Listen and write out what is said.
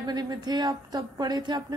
Primary में थे आप, तब पढ़े थे आपने?